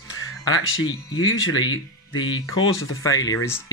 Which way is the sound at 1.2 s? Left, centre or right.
Left.